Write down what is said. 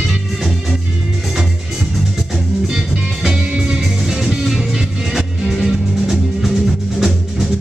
(no speech)